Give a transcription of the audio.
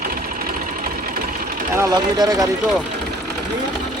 Analogue মিটারের গাড়ি তো।